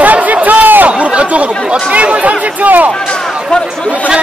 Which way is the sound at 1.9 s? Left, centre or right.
Right.